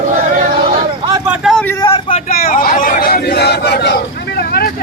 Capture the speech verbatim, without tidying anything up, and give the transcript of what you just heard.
ஆர்ப்பாட்டம் இது ஆர்ப்பாட்டம். தமிழக அரசு.